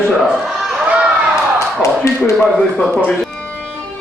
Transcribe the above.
Jeszcze raz. O, dziękuję bardzo, jest to odpowiedź.